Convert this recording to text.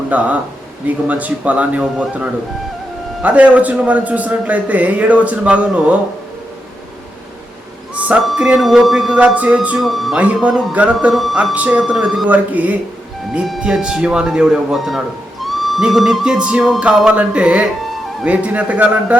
నీకు మంచి ఫలాన్ని ఇవ్వబోతున్నాడు. అదే వచనం మనం చూసినట్లయితే 7వ వచన భాగంలో సత్క్రియను ఓపికగా చేయొచ్చు, మహిమను ఘనతను అక్షయతను వెతికే వారికి నిత్య జీవాన్ని దేవుడు ఇవ్వబోతున్నాడు. నీకు నిత్య జీవం కావాలంటే వేటిని ఎతకాలంట?